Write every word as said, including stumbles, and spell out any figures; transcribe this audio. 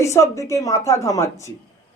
এইসব দিকে মাথা ঘামাচ্ছি।